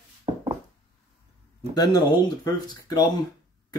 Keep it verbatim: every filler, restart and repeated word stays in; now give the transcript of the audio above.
Und dann noch hundertfünfzig Gramm.